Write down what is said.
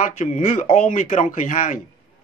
ជំងឺអូមីក្រុងឃើញហើយ។